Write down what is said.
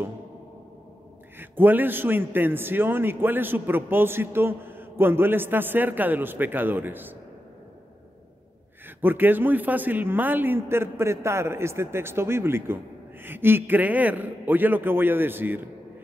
¿Cuál es su intención y cuál es su propósito cuando Él está cerca de los pecadores? Porque es muy fácil malinterpretar este texto bíblico y creer, oye lo que voy a decir,